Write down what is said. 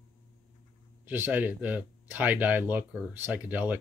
Just the tie-dye look or psychedelic.